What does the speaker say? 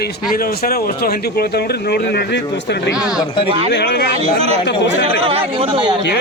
ಇಷ್ಟು ನೀರು ಸರ್, ಅಷ್ಟು ಹಂದಿ ಕೊಳ್ತಾವ ನೋಡ್ರಿ. ನೋಡ್ರಿ ನೋಡ್ರಿ, ತೋರಿಸ್ತಾರ್ರಿ. ತೋರಿಸ್ತಾರ್ರಿ.